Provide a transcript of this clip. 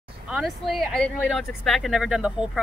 Honestly, I didn't really know what to expect. I've never done the whole